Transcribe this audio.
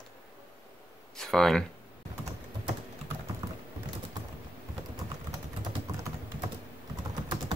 It's fine.